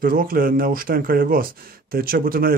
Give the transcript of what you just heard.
Spyruoklė neužtenka jėgos. Tai čia būtinai.